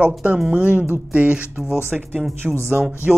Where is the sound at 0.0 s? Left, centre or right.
Right.